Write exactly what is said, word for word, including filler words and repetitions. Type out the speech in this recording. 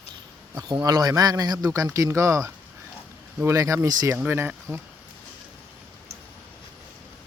คงอร่อยมากนะครับ ดูการกินก็ ดูเลยครับมีเสียงด้วยนะ